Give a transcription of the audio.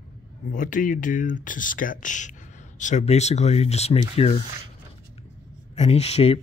What do you do to sketch? So basically, just make your any shape.